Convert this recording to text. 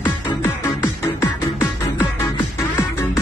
(no speech)